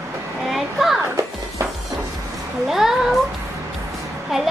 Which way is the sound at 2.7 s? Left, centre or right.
Centre.